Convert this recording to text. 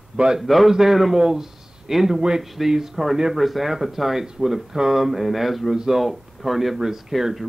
But those animals into which these carnivorous appetites would have come, and as a result carnivorous characteristics.